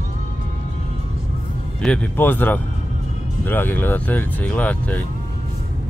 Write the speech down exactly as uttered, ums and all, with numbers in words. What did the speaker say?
Lijepi pozdrav, drage gledateljice i gledatelji.